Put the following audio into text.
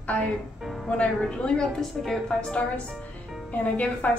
When I originally read this, I gave it 5 stars, and I gave it 5